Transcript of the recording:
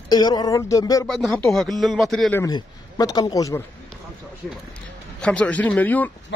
اي روح روح للدمبير بعد نهبطوها ال matériel من هنا، ما تقلقوش برك. 25 مليون.